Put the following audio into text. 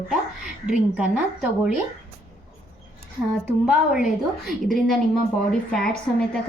ಡ್ರಿಂಕನ್ನು ತಗೊಳ್ಳಿ, ತುಂಬ ಒಳ್ಳೆಯದು. ಇದರಿಂದ ನಿಮ್ಮ ಬಾಡಿ ಫ್ಯಾಟ್ ಸಮೇತ.